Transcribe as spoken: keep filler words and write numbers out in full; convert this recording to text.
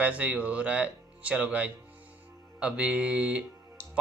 वैसे ही हो रहा है। चलो गाइस अभी।